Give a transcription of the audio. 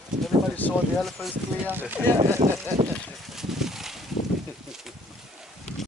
Everybody saw the elephants clear.